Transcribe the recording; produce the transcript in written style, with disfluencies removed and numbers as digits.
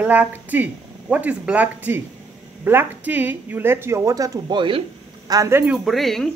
Black tea. What is black tea? Black tea, you let your water to boil and then you bring.